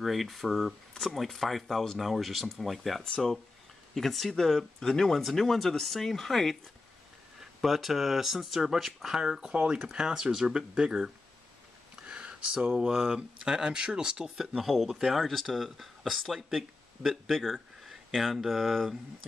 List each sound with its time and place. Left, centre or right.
0.0 s speech: centre
7.6 s speech: centre
11.9 s a sound: right
12.8 s speech: centre